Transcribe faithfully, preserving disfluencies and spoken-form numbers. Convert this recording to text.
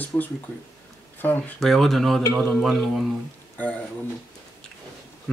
Pause real quick. Fam. Wait, hold on, hold on, hold on. One more, one more. Alright, one more.